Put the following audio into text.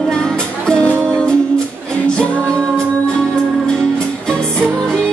I go. And I'm sorry.